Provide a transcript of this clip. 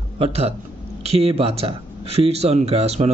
অর্থাৎ খেয়ে বাঁচা। ফিডস অন গ্রাস মানে।